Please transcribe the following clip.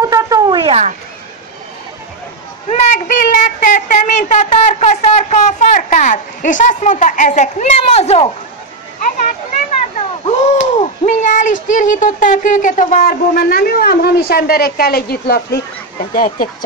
Mutatóujját. Megbillegtette, mint a tarka-szarka a farkát, és azt mondta, ezek nem azok! Ezek nem azok! Mindjárt is tirhították őket a várból, mert nem jó ám hamis emberekkel együtt lakni. De gyerekek,